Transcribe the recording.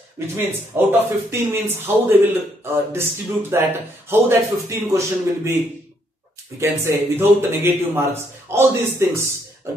Which means out of 15 means how they will distribute that, how that 15 question will be, we can say, without negative marks, all these things.